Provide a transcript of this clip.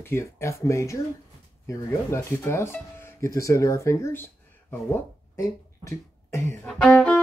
Key of F major. Here we go, not too fast. Get this under our fingers. 1 and 2 and.